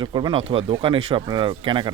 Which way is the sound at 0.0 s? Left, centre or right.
Centre.